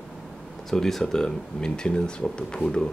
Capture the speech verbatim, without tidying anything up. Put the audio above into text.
So these are the maintenance of the poodle.